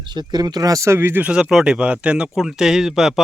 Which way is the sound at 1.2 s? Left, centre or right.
Centre.